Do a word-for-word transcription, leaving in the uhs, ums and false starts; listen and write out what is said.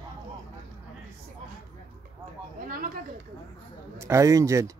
Are you injured?